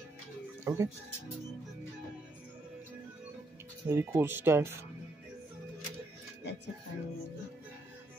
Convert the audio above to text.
Okay. Really cool stuff. That's a funny movie.